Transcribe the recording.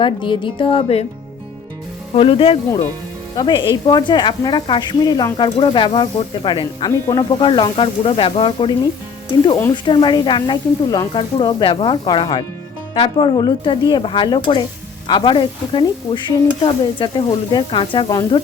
এবার দিয়ে দিতে হবে হলুদের গুঁড়ো। তবে এই পর্যায়ে আপনারা কাশ্মীরি লঙ্কার গুঁড়ো ব্যবহার করতে পারেন। আমি কোনো প্রকার লঙ্কার গুঁড়ো ব্যবহার করিনি, কিন্তু অনুষ্ঠান বাড়ির রান্নায় কিন্তু লঙ্কার গুঁড়ো ব্যবহার করা হয়। তারপর হলুদটা দিয়ে ভালো করে আবারও একটুখানি কষিয়ে নিতে হবে, যাতে হলুদের কাঁচা গন্ধ।